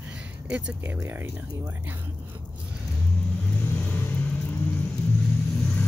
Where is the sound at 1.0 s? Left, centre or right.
Right.